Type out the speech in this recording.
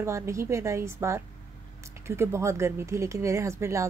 नहीं पहनाई इस बार क्योंकि बहुत गर्मी थी, लेकिन मेरे हस्बैंड।